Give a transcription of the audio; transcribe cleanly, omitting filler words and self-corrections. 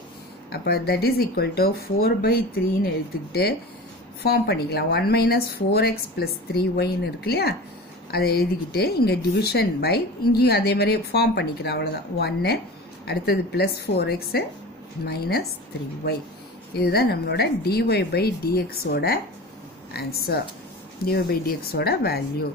அப்போ that is equal to 4 by 3ன்னு எடுத்துக்கிட்டு form பண்ணிக்கலாம். 1 minus 4x plus 3 ஒய்னு இருக்கு இல்லையா, அதை எழுதிக்கிட்டு இங்கே டிவிஷன் பை இங்கேயும் அதே மாதிரி ஃபார்ம் பண்ணிக்கலாம், அவ்வளோதான். ஒன்று, அடுத்தது plus 4x minus 3y. இதுதான் நம்மளோட dy by டிஎக்ஸோட answer, dy by டிஎக்ஸோட value.